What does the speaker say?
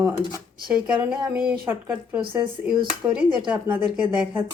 সেই কারণে আমি shortcut process use করি, যেটা আপনাদেরকে দেখাচ্ছি।